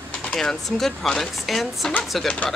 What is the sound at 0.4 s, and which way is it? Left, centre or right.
Speech, centre.